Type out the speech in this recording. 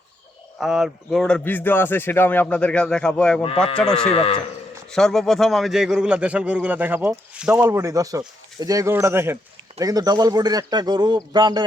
আর গরুটার বীজ দেওয়া আছে, সেটাও আমি আপনাদের কাছে দেখাবো, এবং বাচ্চাটাও সেই বাচ্চা। সর্বপ্রথম আমি যে গরুগুলা, দেশাল গরুগুলা দেখাবো, ডবল বডি। দর্শক, এই যে এই গরুটা দেখেন, এটা কিন্তু ডবল বডির একটা গরু, ব্র্যান্ডের।